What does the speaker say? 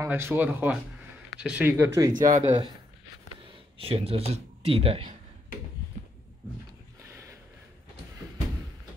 来说的话，这是一个最佳的选择之地带。